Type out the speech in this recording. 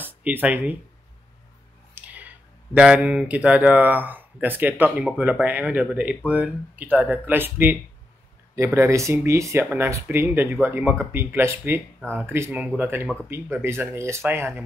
Head size ni. Dan kita ada gasket top 58 mm daripada Apple. Kita ada clutch plate daripada Racing B, siap menang spring dan juga 5 keping clutch plate. Chris memang menggunakan 5 keping, berbeza dengan ES5 hanya.